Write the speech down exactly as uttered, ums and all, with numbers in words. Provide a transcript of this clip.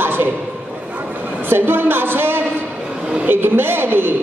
المعاشات. صندوق المعاشات إجمالي.